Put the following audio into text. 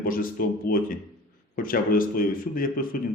Божеством плоті, хоча божество і всюди є присутнім.